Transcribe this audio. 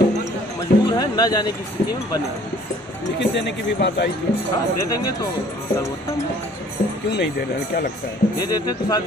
मजबूर है, न जाने की स्थिति में बने हुए। लिखित देने की भी बात आई थी। हाँ, दे देंगे तो सर्वोत्तम है। क्यों नहीं दे रहे हैं, क्या लगता है? दे देते तो शायद।